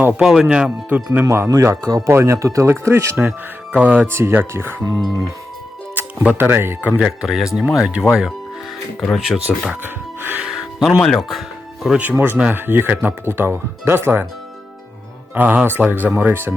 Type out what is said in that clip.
Опалення тут нема. Ну як, опалення тут електричне, ці, як їх, батареї, конвектори я знімаю, одіваю. Коротше, це так. Нормальок. Коротше, можна їхати на Полтаву. Да, Славян? Ага, Славік заморився.